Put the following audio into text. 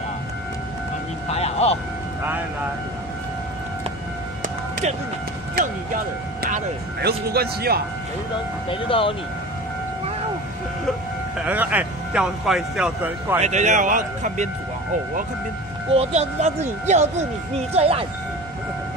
赶紧拍啊！哦，来来来，就是你，就你教的，妈的！有什么关系啊？每次都有你。哇哦！哎，叫怪叫声怪！哎，等一下，我要看边图啊！哦，我要看边图。我就知道是你，又是你，你最烂。